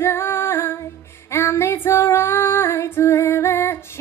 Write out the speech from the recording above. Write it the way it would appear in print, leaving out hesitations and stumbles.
Die, and it's alright to have a.